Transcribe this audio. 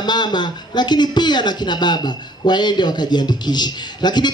Mama, lakini pia na kina baba waende wakajiandikishe. Lakini.